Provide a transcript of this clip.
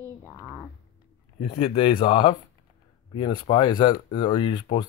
Days off. You just get days off? Being a spy, is that, or are you supposed